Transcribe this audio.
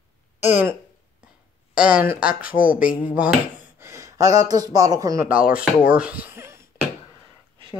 In an actual baby bottle. I got this bottle from the dollar store. She